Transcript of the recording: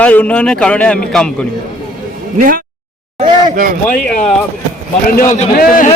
উন্নয়নৰ কাৰণে আমি কাম কৰিম। মই মাননীয়।